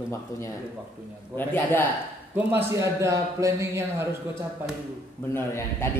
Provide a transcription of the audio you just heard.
Belum waktunya. Belum waktunya. Berarti ada. Gue masih ada planning yang harus gue capai dulu. Benar yang tadi.